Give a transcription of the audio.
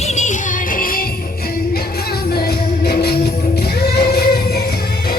చందమామలం.